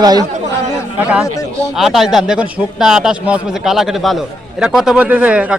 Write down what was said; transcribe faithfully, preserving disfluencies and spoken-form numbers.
ভাই কাকা? আঠাশ দাম। দেখুন শুকনা আঠাশ, মসমসে কালা কেটে ভালো। এটা কত বলতেছে?